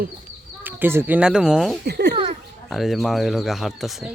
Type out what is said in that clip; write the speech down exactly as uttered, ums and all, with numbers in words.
কিছু কিনা দেবো। আর এই যে মা ওই লোকে হাঁটতেছে।